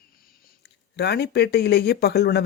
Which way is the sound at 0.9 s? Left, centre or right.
Left.